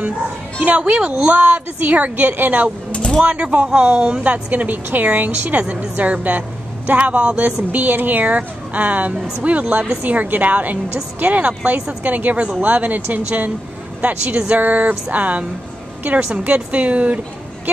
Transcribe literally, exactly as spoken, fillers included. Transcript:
You know, we would love to see her get in a wonderful home that's gonna be caring. She doesn't deserve to, to have all this and be in here. Um, so we would love to see her get out and just get in a place that's gonna give her the love and attention that she deserves. Um, get her some good food.